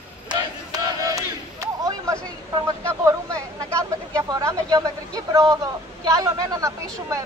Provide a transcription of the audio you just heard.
Όλοι μαζί πραγματικά μπορούμε να κάνουμε τη διαφορά με γεωμετρική πρόοδο και άλλον ένα να πείσουμε.